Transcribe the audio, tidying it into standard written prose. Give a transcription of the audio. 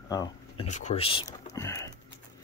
Oh, and of course,